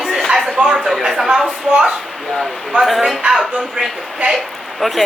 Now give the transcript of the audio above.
Use it as a gargle, as a mouthwash, but spit out, don't drink it, okay? โอเค.